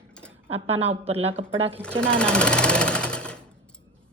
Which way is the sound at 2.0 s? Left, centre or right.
Centre.